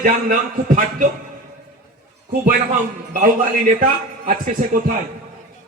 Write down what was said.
যার নাম খুব ফাটতো, খুব এরকম বাহুবলী নেতা, আজকে সে কোথায়?